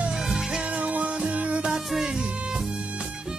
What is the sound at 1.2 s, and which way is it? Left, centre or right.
Music, right.